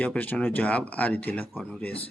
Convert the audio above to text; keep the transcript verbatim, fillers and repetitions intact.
પ્રશ્નનો જવાબ આ રીતે લખવાનો રહેશે.